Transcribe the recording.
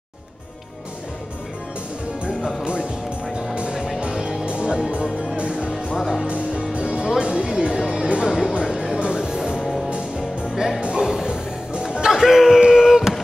センターその位置。まだその位置でいいね。動かない動かない動かない。オッケー。